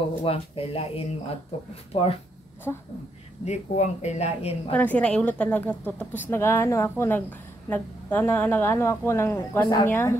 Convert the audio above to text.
Kuwang kailain mo ato par. Sa? Di kuwang kailain mo. Parang sira ulo talaga to. Tapos nag-ano ako, nag ano ako ng ano niya.